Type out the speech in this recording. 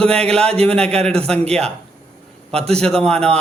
പൊതുമേഖലാ ജീവനക്കാരുടെ സംഖ്യ 10%